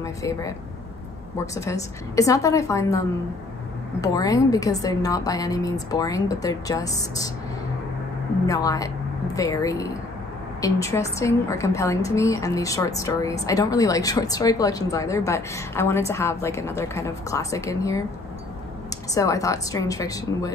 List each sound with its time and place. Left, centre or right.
0.0 s a woman's voice: centre
8.5 s a woman's voice: centre
19.1 s a woman's voice: centre